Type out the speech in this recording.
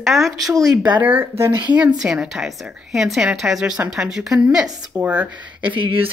Actually better than hand sanitizer. Hand sanitizer sometimes you can miss, or if you use